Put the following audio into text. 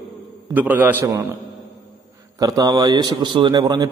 ഇത് പ്രകാശമാണ്. കർത്താവായ യേശു ക്രിസ്തു തന്നെ പറഞ്ഞു.